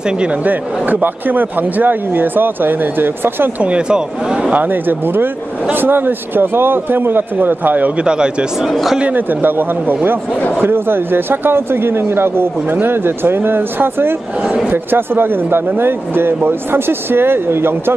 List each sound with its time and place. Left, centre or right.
0.2 s speech: right
3.5 s speech: right
4.6 s speech: right
8.0 s speech: centre
9.1 s speech: right